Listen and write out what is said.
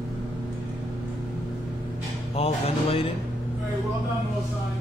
All ventilated. Very well done, Wilson.